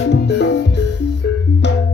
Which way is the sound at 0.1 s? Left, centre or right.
Left.